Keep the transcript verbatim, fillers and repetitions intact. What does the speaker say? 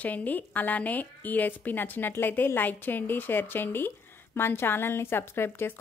చేయండి. అలానే ఈ రెసిపీ నచ్చినట్లయితే లైక్ చేయండి, షేర్ చేయండి, మన ఛానల్ని సబ్స్క్రైబ్ చేసుకో.